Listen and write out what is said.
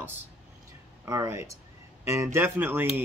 All right, and definitely